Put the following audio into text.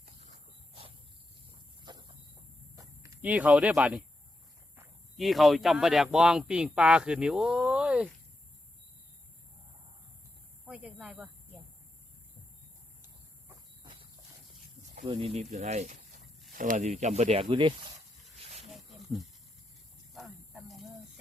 กี้เขาได้บาดนี่ กี้เขาจำปลาแดกบองปิ้งปลาขึ้นนี่โอ้ย โอ้ยจักหน่อยบ่เดี๋ยว เพื่อนิดๆก็ได้ แต่ว่าสิจำปลาแดกกูดิ เดี๋ยวกิน ตำบักหุ่ง